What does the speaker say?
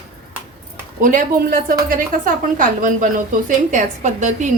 ओल्या बोंबलाचं वगैरे कसं आपण कालवण बनवतो सेम त्याच पद्धतीने.